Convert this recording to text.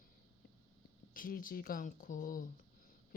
길지가 않고.